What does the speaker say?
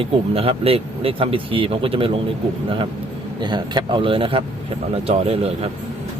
กลุ่มนะครับ เลขทำพิธีผมก็จะไม่ลงในกลุ่มนะครับนี่ฮะแคปเอาเลยนะครับแคปเอาหน้าจอได้เลยครับ